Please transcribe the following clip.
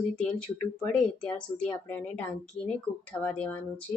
તેલ છૂટું પડે ત્યાર સુધી આપણે આને ઢાંકીને કૂક થવા દેવાનું છે.